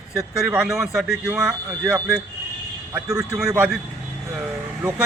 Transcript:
शेतकरी बांधवांसाठी किंवा जे आपले अतिवृष्टीमध्ये बाधित लोक.